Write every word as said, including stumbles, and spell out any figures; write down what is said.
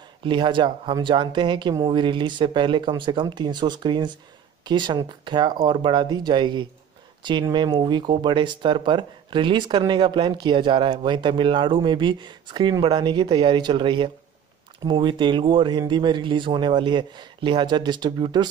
लिहाजा हम जानते हैं कि मूवी रिलीज से पहले कम से कम तीन सौ स्क्रीन की संख्या और बढ़ा दी जाएगी। चीन में मूवी को बड़े स्तर पर रिलीज करने का प्लान किया जा रहा है। वहीं तमिलनाडु में भी स्क्रीन बढ़ाने की तैयारी चल रही है। मूवी तेलुगु और हिंदी में रिलीज होने वाली है, लिहाजा डिस्ट्रीब्यूटर्स।